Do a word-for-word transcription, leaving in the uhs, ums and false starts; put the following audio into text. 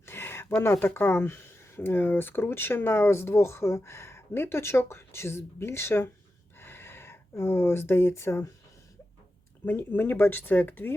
Вона така е, скручена з двох ниточок, чи більше, е, здається, мені, мені бачиться, як дві.